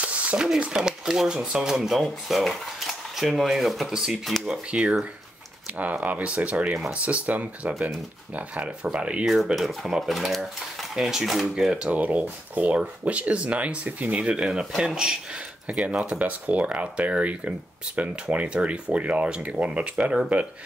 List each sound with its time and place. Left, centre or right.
0.0 s a sound: right
0.6 s speech: centre
1.8 s speech: centre
4.6 s speech: right
9.2 s speech: centre
11.8 s speech: right